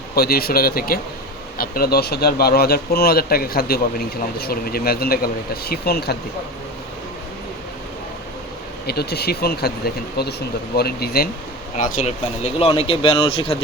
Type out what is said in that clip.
3500 টাকা থেকে আপনারা 10,000, 12,000, 15,000 টাকা খাদ্য পাবেন ইনশাল্লাহ আমাদের শোরুমে। যে ম্যাজেন্টা কালার, এটা শিফন খাদ্য, এটা হচ্ছে শিফন খাদ্য। দেখেন কত সুন্দর বডির ডিজাইন আর আঁচলের প্যানেল। এগুলো অনেকে বেনারসি খাদ্য।